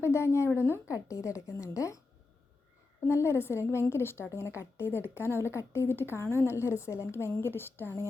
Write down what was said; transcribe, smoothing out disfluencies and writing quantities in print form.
അപ്പോൾ ഇതാ ഞാൻ ഇവിടെ ഒന്ന് കട്ട് ചെയ്തെടുക്കുന്നുണ്ട്. അപ്പോൾ നല്ല രസമല്ലേ, എനിക്ക് ഭയങ്കര ഇഷ്ടമാണ് ഇങ്ങനെ കട്ട് ചെയ്തെടുക്കാൻ. അതുപോലെ കട്ട് ചെയ്തിട്ട് കാണാൻ നല്ല രസമല്ലേ, എനിക്ക് ഭയങ്കര ഇഷ്ടമാണ്.